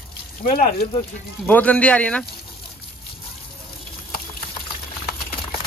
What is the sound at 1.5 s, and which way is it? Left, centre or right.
Speech, centre.